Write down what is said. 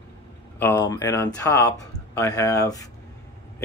And on top, I have